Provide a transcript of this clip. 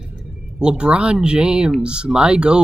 LeBron James, my GOAT.